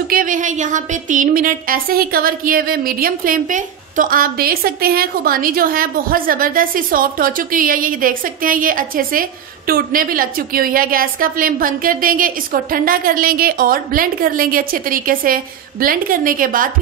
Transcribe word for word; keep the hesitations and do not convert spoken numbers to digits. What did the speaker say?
चुके हुए हैं यहाँ पे तीन मिनट ऐसे ही कवर किए हुए मीडियम फ्लेम पे। तो आप देख सकते हैं खुबानी जो है बहुत ज़बरदस्त ही सॉफ्ट हो चुकी है। ये देख सकते हैं ये अच्छे से टूटने भी लग चुकी हुई है। गैस का फ्लेम बंद कर देंगे, इसको ठंडा कर लेंगे और ब्लेंड कर लेंगे अच्छे तरीके से। ब्लेंड करने के बाद।